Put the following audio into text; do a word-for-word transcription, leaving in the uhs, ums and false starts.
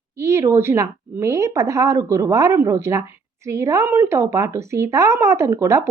ఈ రోజున మే పదహారు గురువారం రోజున శ్రీరామునితో పాటు సీతామాతను కూడా.